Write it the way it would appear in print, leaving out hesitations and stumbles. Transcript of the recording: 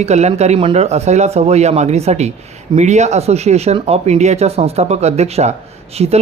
कल्याणकारी मंडळ असायलाच हवं या मागणीसाठी media association of इंडियाच्या संस्थापक अध्यक्षा शीतल.